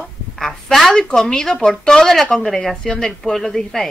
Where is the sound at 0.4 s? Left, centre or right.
Centre.